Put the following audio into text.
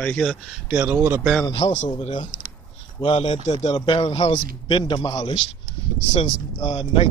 Right here, there's the old abandoned house over there. Well, that abandoned house been demolished since